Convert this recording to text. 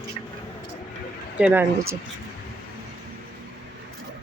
Gel anneciğim.